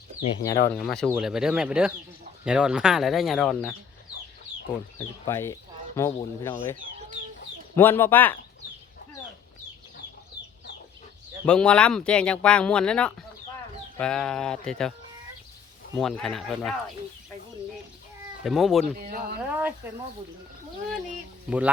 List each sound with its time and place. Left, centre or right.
0.6 s speech: centre
4.9 s speech: centre
7.8 s speech: centre
11.4 s speech: centre
16.0 s speech: centre
18.4 s speech: centre
18.9 s speech: right
19.4 s speech: centre
21.5 s speech: centre